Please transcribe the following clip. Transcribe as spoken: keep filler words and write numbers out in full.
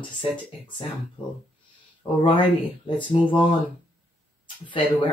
To set example. Alrighty, let's move on. February.